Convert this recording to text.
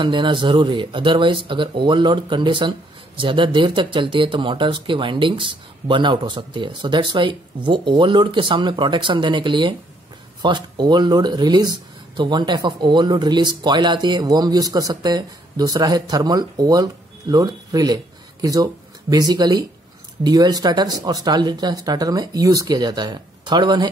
देना जरूरी है। अदरवाइज अगर ओवरलोड कंडीशन ज्यादा देर तक चलती है तो मोटर्स के वाइंडिंग्स बर्नआउट हो सकती है। So that's why वो ओवरलोड के सामने प्रोटेक्शन देने के लिए first overload release, तो one type of overload release coil आती है, वो हम यूज कर सकते हैं। दूसरा है thermal overload relay, कि जो basically DOL starters और star delta starter में यूज किया जाता है। थर्ड वन है।